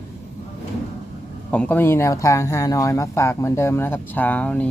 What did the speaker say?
ผมก็มีแนวทางฮานอยมาฝากเหมือนเดิมนะครับ เช้านี้